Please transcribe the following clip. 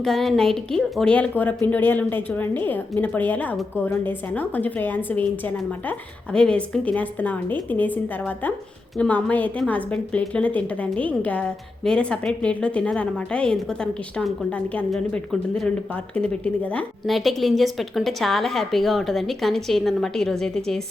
ఇంకా నైట్కి ఒడియాల కూర, పిండి ఒడియాలు ఉంటాయి చూడండి, మినపొడియాలు, అవి కూర వండేసాను. కొంచెం ఫ్రై ఆన్స్ వేయించాను అనమాట. అవే వేసుకుని తినేస్తున్నామండి. తినేసిన తర్వాత మా అమ్మాయి అయితే మా హస్బెండ్ ప్లేట్లోనే తింటుందండి, ఇంకా వేరే సపరేట్ ప్లేట్లో తినదనమాట. ఎందుకో తనకి ఇష్టం అనుకుంటా, అందుకే అందులోనే పెట్టుకుంటుంది. రెండు పార్ట్ కింద పెట్టింది కదా. నైటే క్లీన్ చేసి పెట్టుకుంటే చాలా హ్యాపీగా ఉంటుందండి. కానీ చేయను అనమాట, ఈరోజు అయితే చేసాను.